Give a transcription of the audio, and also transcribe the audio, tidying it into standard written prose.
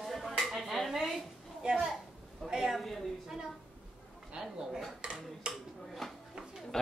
And anime? Yes. I am. I know. And Lola.